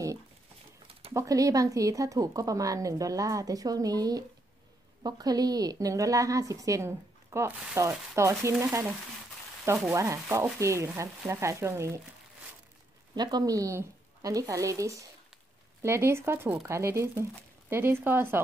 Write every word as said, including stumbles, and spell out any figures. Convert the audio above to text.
บรอกโคลีบางทีถ้าถูกก็ประมาณหนึ่งดอลลาร์ แต่ช่วงนี้บรอกโคลีหนึ่งดอลลาร์ห้าสิบเซนต์ก็ต่อต่อชิ้นนะคะเนี่ย ต่อหัวค่ะ ก็โอเคอยู่นะคะ ราคาช่วงนี้ แล้วก็มีอันนี้ค่ะ radish radish ก็ถูกค่ะ radish นี่ radish ก็สอง